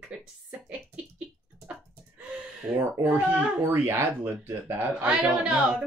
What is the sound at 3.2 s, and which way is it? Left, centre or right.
Speech, right.